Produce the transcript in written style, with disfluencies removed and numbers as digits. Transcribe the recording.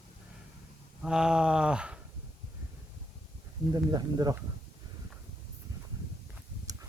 아, 힘듭니다. 힘들어.